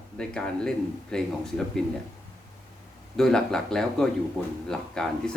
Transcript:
ในการเล่นเพลงของศิลปินเนี่ย โดยหลักๆแล้วก็อยู่บนหลักการทฤษ